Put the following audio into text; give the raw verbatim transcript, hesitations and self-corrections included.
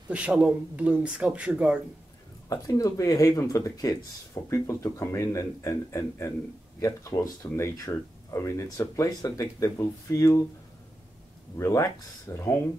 The Shalom Blum Sculpture Garden? I think it'll be a haven for the kids, for people to come in and, and, and, and get close to nature. I mean, it's a place that they, they will feel relaxed at home.